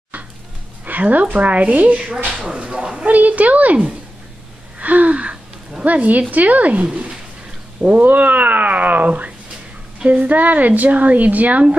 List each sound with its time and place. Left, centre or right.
0.8 s music: right
1.2 s speech: right
2.4 s speech: right
3.1 s speech: right
4.7 s gasp: right
5.9 s speech: right